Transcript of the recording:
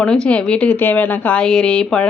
முடிஞ்சுங்க. வீட்டுக்கு தேவையான காய்கறி, பழம்.